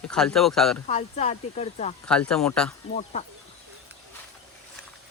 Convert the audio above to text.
हे खालचा बघ सागर. खालचा, तिकडचा. खालचा मोठा. मोठा.